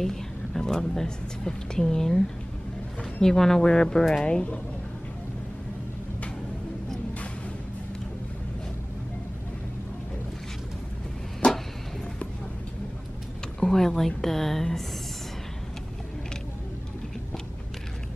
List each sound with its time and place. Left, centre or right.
0.0 s a woman's voice: centre
11.4 s a sound: left
13.6 s a woman's voice: centre